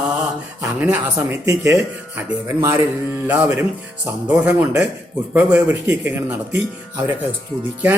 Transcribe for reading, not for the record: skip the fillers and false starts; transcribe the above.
അങ്ങനെ ആ സമയത്തേക്ക് ആ ദേവന്മാരെല്ലാവരും സന്തോഷം കൊണ്ട് പുഷ്പവൃഷ്ടിയൊക്കെ ഇങ്ങനെ നടത്തി അവരൊക്കെ സ്തുതിക്കാൻ.